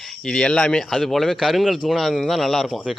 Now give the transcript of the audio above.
இது எல்லாமே அது போலவே கருங்கல் தூணாக இருந்தால் நல்லாயிருக்கும். அது.